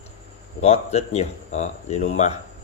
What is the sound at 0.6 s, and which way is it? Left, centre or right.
Speech, left.